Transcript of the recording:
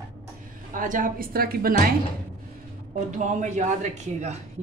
आज आप इस तरह की बनाएं और दुआओं में याद रखिएगा।